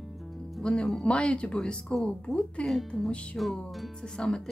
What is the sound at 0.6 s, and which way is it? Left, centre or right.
A woman's voice, left.